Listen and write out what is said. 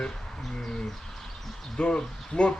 Плод.